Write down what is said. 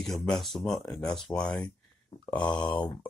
He can mess them up, and that's why